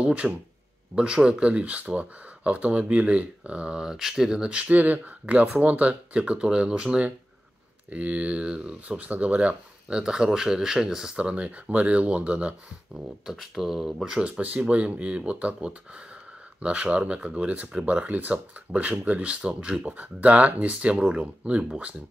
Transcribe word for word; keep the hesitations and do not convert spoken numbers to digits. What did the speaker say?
Получим большое количество автомобилей четыре на четыре для фронта, те, которые нужны. И, собственно говоря, это хорошее решение со стороны мэрии Лондона. Вот, так что большое спасибо им. И вот так вот наша армия, как говорится, прибарахлится большим количеством джипов. Да, не с тем рулем, ну и бог с ним.